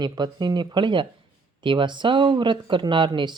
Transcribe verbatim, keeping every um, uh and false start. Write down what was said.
પત્નીને ફળ્યા તેવા સૌ વ્રત કરનારને.